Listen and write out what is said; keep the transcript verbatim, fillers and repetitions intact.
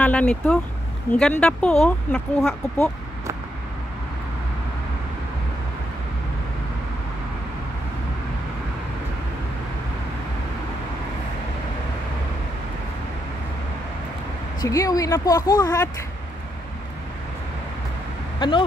Pangalan nito. Ang ganda po oh. Nakuha ko po. Sige, uwi na po ako at ano,